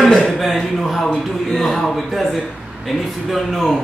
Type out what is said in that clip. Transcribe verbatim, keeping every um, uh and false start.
The band, you know how we do, you know how we does it. And if you don't know,